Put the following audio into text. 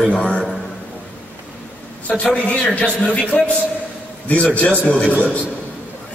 Art. So Tony, these are just movie clips? These are just movie clips.